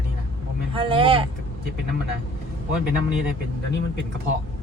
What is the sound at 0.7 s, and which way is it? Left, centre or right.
Speech, centre.